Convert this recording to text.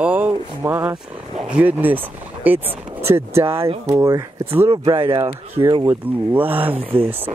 Oh my goodness. It's to die for. It's a little bright out. Hero would love this.